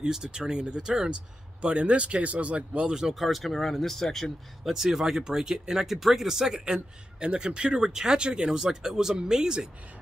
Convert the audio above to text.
Used to turning into the turns. But in this case, I was like, well, there's no cars coming around in this section. Let's see if I could break it. And I could break it a second, and the computer would catch it again. It was like, it was amazing.